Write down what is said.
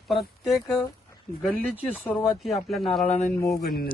प्रत्येक गल्लीची सुरुवात ही आपल्या नारळाने आणि मोहगणीने.